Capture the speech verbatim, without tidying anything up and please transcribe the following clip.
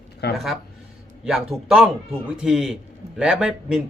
ครับ นะครับ อย่างถูกต้องถูกวิธีและไม่หมิ่น